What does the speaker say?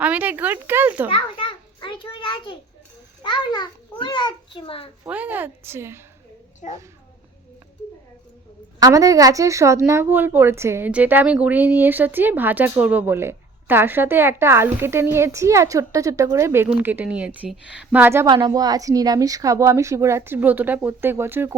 আমি এটা good girl তো। আমি চলে যাচ্ছি, দাও না, পড়ে যাচ্ছি মা, পড়ে যাচ্ছে। আমাদের গাছের সজনা ফুল পড়েছে, যেটা আমি গুঁড়িয়ে নিয়ে এসেছি ভাজা করব বলে। তার সাথে একটা আলু কেটে নিয়েছি আর ছোট্ট ছোট্ট করে বেগুন কেটে নিয়েছি। ভাজা বানাবো, আজ নিরামিষ খাবো। আমি শিবরাত্রির ব্রতটা প্রত্যেক বছর।